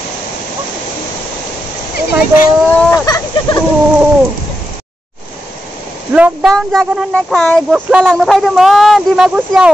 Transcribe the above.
Oh my God. Lockdown जागोन होननायखाय गस्ला लांनो फैदोंमोन दिमाकुसियाव।